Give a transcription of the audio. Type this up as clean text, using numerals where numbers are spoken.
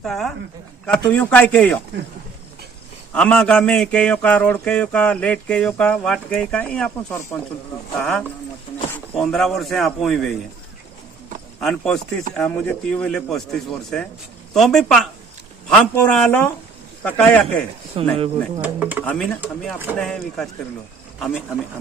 का तुयु काय केयो? आमा गामे केयो का, रोड केयो का, लेट केयो का, वाट केयो का, ई आपण सरपंच पूछता हा। 15 वर्षे आपण ही वेये। आणि 35, म्हणजे ती वेले 35 वर्षे। तो बी फार्म पोरा आलो, का काय आके? नाही, नाही। आम्ही ना, आम्ही आपणे हे विकास करलो। आम्ही।